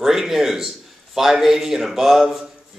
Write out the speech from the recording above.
Great news, 580 and above.